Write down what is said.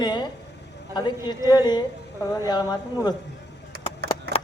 ಅದಕ್ಕೆ ಇಷ್ಟು ಹೇಳಿ ಅದೊಂದು ಎರಡು ಮಾತು ಮುಗಿಸ್ತೀನಿ.